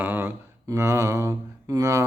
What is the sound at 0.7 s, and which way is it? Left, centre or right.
Mantra, right.